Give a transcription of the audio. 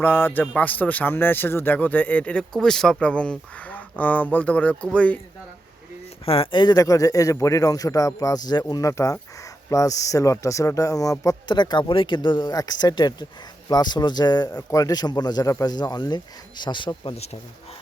যে বাস্তবে সামনে এসে যদি দেখো যে এটা খুবই সফট এবং বলতে পারো খুবই, হ্যাঁ, এই যে দেখো যে এই যে বডির অংশটা প্লাস যে উন্নাটা প্লাস সেলোয়ারটা প্রত্যেকটা কাপড়েই কিন্তু এক্সাইটেড প্লাস হলো যে কোয়ালিটি সম্পন্ন, যেটা প্রাইস অনলি 750 টাকা।